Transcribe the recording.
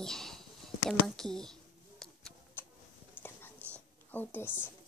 The monkey. The monkey. Hold this.